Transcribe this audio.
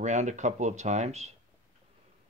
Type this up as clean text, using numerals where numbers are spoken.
Around a couple of times.